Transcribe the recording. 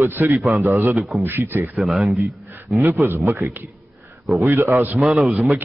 څري په اندازه د کوم شي څښتنان دي، نه په ځمکه کې. هغوی د آسمان او ځمکې.